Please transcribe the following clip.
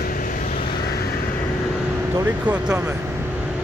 Toliko o tome.